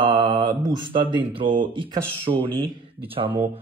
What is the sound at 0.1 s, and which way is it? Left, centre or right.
A man's voice, centre.